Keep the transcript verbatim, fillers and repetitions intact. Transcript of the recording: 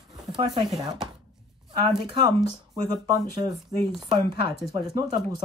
If I take it out, and it comes with a bunch of these foam pads as well. It's not double-sided.